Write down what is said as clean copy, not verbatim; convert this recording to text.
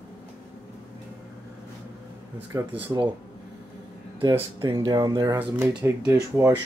It's got this little desk thing down there. Has a Maytag dishwasher.